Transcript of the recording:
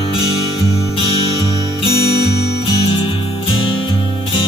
(no speech)